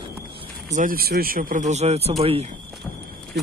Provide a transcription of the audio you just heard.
Сзади все еще продолжаются бои.